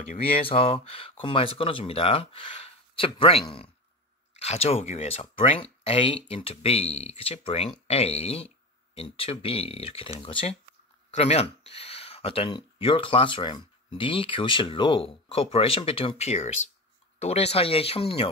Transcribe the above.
하기 위해서 콤마에서 끊어줍니다. To bring, 가져오기 위해서. Bring A into B. 그치? Bring A into B 이렇게 되는 거지. 그러면 어떤 your classroom, 네 교실로 cooperation between peers, 또래 사이의 협력.